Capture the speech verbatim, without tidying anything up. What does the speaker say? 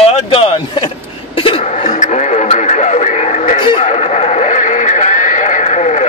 Gone. Real good copy.